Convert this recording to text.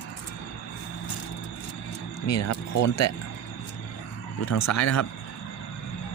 นี่นะครับ โคนแตะ อยู่ทางซ้ายนะครับ